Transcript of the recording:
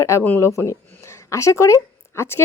এবং লোভনীয়। আশা করি আজকের।